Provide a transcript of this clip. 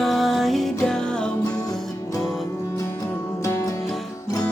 ดาวมืดมน